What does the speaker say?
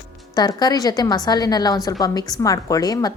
ತರಕಾರಿ ಜೊತೆ ಮಸಾಲೆನೆಲ್ಲ ಒಂದು ಸ್ವಲ್ಪ ಮಿಕ್ಸ್ ಮಾಡ್ಕೊಳ್ಳಿ. ಮತ್ತು.